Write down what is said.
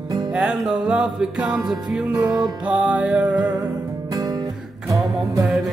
And the love becomes a funeral pyre. Come on, baby.